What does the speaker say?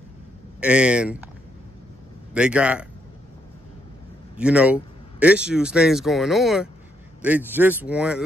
and they got, you know, issues, things going on. They just want